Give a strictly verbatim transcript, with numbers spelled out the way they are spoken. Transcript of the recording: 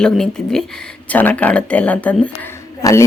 ಹೋಗಿ ನಿಂತಿದ್ವಿ, ಚೆನ್ನಾಗಿ ಕಾಣುತ್ತೆ ಎಲ್ಲ ಅಂತಂದು. ಅಲ್ಲಿ.